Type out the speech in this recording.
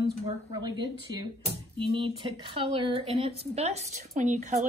Work really good too. You need to color, and it's best when you color.